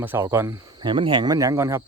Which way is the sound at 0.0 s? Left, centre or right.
Centre.